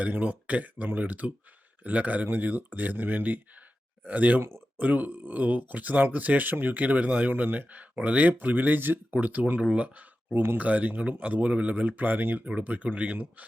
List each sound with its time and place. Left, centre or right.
0.0 s speech: right